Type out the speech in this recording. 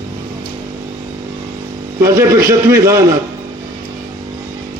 माझ्यापेक्षा तुम्ही लहान आहात.